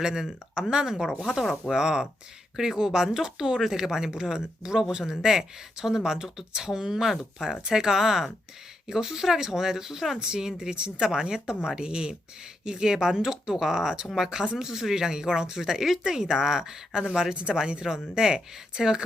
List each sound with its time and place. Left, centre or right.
0.0 s speech: right
0.9 s speech: centre
10.2 s speech: right
14.5 s speech: centre